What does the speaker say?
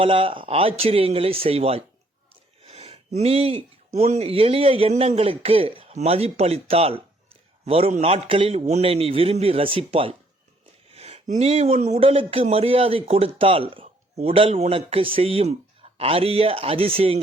பல ஆச்சரியங்களை செய்வாய். நீ உன் எளிய எண்ணங்களுக்கு மதிப்பளித்தால் வரும் நாட்களில் உன்னை நீ விரும்பி ரசிப்பாய். நீ உன் உடலுக்கு மரியாதை கொடுத்தால் உடல் உனக்கு செய்யும் அரிய அதிசயங்கள்.